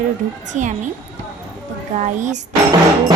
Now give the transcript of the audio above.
ঢুকছি আমি। তো গাইস।